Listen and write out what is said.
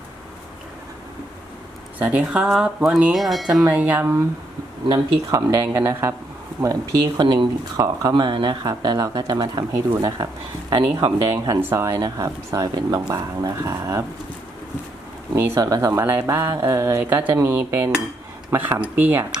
สวัสดีครับ วันนี้เราจะมายำน้ำพริกหอมแดงกันนะครับ เหมือนพี่คนหนึ่งขอเข้ามานะครับ แล้วเราก็จะมาทำให้ดูนะครับ อันนี้หอมแดงหั่นซอยนะครับ ซอยเป็นบางๆนะครับ มีส่วนผสมอะไรบ้างเอ่ยก็จะมีเป็นมะขามเปียก